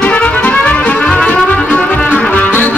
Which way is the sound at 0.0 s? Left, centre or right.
Left.